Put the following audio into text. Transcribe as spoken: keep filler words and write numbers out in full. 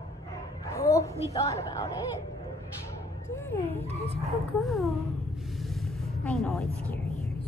Oh, we thought about it. Did it? That's a good girl. I know it's scary.